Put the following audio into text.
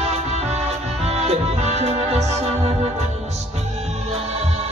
Te dije al pasar de los días.